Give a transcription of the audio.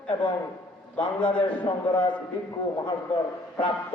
এবং বাংলাদেশ সংঘরাজ ভিক্ষু মহাসভার প্রাপ্ত।